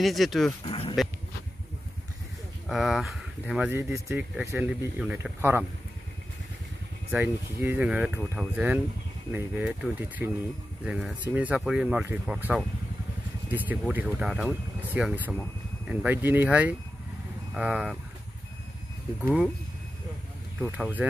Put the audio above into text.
जिथु Dhemaji district ex NDFB United Forum जायनिखि जोङो 2000 नैबे 23नि जोङो सिमेन्ट सापरि माल्टिप्लेक्सआव डिस्ट्रिक्ट बडिखौ दादोंमोन सिगांनि समाव। ओमफ्राय दिनैहाय 9 2000।